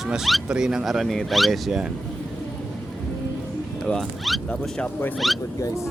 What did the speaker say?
Christmas tree ng Araneta guys, yan. Diba? Tapos Shopwise sa likod guys.